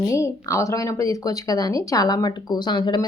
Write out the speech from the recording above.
అవసరమైనప్పుడు తీసుకోవచ్చు కదా అని చాలా మటుకు సన్సెట్ మీద.